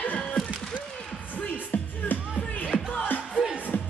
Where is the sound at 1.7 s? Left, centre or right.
Left.